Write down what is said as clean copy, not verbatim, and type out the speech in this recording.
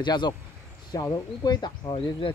叫做小的乌龟岛哦，就是在。